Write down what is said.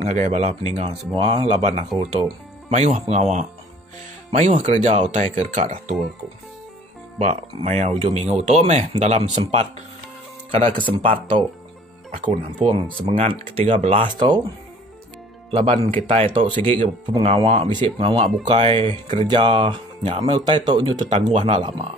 Ngagai bala peninga semua laban aku tu mayuh pengawa, mayuh kereja utai ke deka diatur ku. Ba maya ujung minggu tu meh dalam sempat kada ke sempat tu aku nampung semengat ke 13 tu laban kitai tu sigi pengawa bisi pengawa bukai kereja nya meh utai tu nyu tetangguh enda lama.